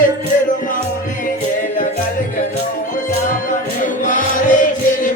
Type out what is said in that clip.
తిరుమౌని ఏలగలిగెను.